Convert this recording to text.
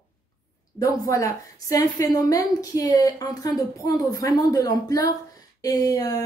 Donc voilà, c'est un phénomène qui est en train de prendre vraiment de l'ampleur et